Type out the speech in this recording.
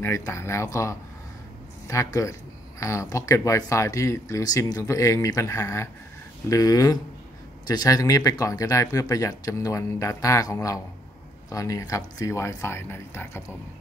นาริตะแล้วก็ ถ้าเกิด Pocket Wi-Fi ที่หรือซิมของตัวเองมีปัญหา หรือ จะใช้ตรงนี้ไปก่อนก็ได้เพื่อประหยัดจำนวน Data ของเรา ตอนนี้ครับฟรี Wi-Fi นาริตะครับผม